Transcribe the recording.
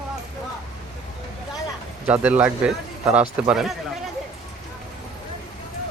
যাদের লাগবে তারা আসতে পারেন।